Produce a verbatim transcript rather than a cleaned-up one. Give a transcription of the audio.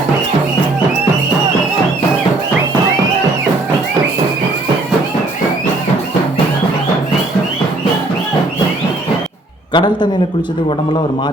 கடல் தண்ணியில் குளிச்சது உடம்புல ஒரு மாதிரி.